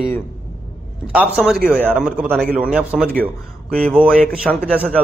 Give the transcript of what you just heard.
आप समझ गए हो यार, मेरे को बताने की लोड़ नहीं, आप समझ गए हो कि वो एक शंख जैसा चल।